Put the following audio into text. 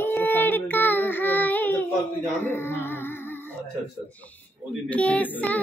लड़का हाय। अच्छा, अच्छा, अच्छा। ओह्दी नेचर। कैसा।